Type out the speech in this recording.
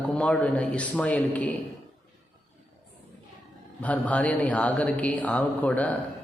కుమారుడైన ఇస్మాయిల్కి, భార్యని హాగర్కి, ఆమె కూడా.